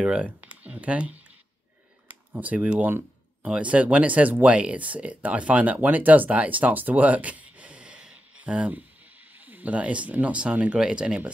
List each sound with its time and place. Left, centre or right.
0.0 s speech: right
2.3 s speech: right